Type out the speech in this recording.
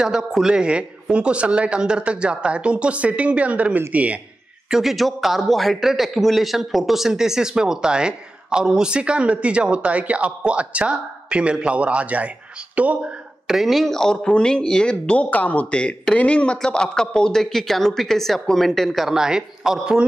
ज्यादा खुले हैं, उनको सनलाइट अंदर तक जाता है तो उनको सेटिंग भी अंदर मिलती है, क्योंकि जो carbohydrate accumulation photosynthesis में होता है और उसी का नतीजा होता है कि आपको अच्छा फीमेल फ्लावर आ जाए। तो ट्रेनिंग और प्रूनिंग ये दो काम होते हैं। ट्रेनिंग मतलब आपका पौधे की कैनोपी कैसे आपको मेंटेन करना है, और प्रूनिंग।